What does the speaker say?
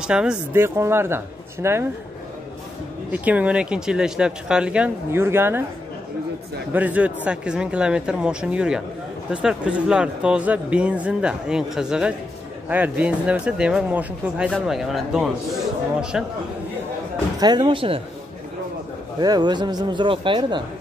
Mashinamiz dehqonlardan, shundaymi? 2012-yilda ishlab chiqarilgan, yurgani 138 ming kilometr mashina yurgan. Do'stlar, kuzovlar toza, benzinda. Eng qizig'i, agar benzinda bo'lsa, demak mashina ko'p haydalmagan. Mana Dons mashina. Qayerda mashina? O'zimizni Muzrabot qayerdan?